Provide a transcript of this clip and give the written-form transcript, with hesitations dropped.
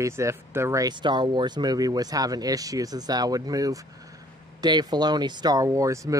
If the Rey Star Wars movie was having issues, is that would move Dave Filoni's Star Wars movie.